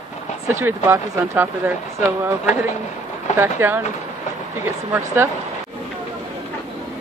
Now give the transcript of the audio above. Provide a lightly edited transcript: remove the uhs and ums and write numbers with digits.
Situate the boxes on top of there. So we're heading back down to get some more stuff.